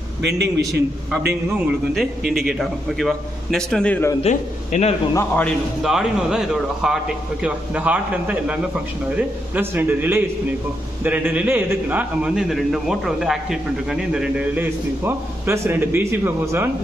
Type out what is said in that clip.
Vending machine அப்படிங்கிறது உங்களுக்கு வந்து இண்டிகேட் ஆகும். ஓகேவா? நெக்ஸ்ட் வந்து இதில் வந்து என்ன இருக்கும்னா ஆடினோ. இந்த ஆடினோ தான் இதோட ஹார்ட்டே. ஓகேவா? இந்த ஹார்ட்லேருந்து தான் எல்லாமே ஃபங்க்ஷன் ஆகுது. ப்ளஸ் ரெண்டு ரிலே யூஸ் பண்ணியிருக்கோம். இந்த ரெண்டு ரிலே எதுக்குன்னா நம்ம வந்து இந்த ரெண்டு மோட்டரை வந்து ஆக்டிவேட் பண்ணுறதுக்காண்டி இந்த ரெண்டு ரிலே யூஸ் பண்ணியிருக்கோம். ப்ளஸ் ரெண்டு BC547.